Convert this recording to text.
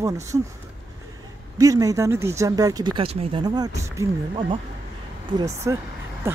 Avanos'un bir meydanı diyeceğim. Belki birkaç meydanı vardır bilmiyorum ama burası daha.